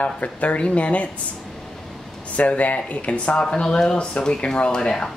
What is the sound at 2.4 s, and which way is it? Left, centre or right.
Speech, left.